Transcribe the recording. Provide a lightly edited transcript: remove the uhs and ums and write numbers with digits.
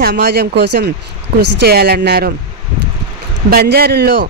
సమాజం కోసం కృషి చేయాలన్నారు. బంజారుల్లో.